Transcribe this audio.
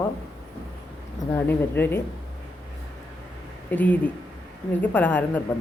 അതാണ് ഇവരുടെ ഒരു രീതി. ഇവർക്ക് പലഹാരം നിർബന്ധം.